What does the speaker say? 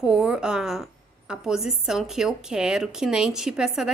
Cor, a posição que eu quero, que nem tipo essa daqui.